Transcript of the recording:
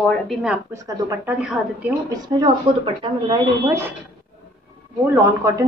और अभी मैं आपको इसका दुपट्टा दिखा देती हूँ। इसमें जो आपको दुपट्टा मिल रहा है व्यूअर्स, वो लॉन कॉटन।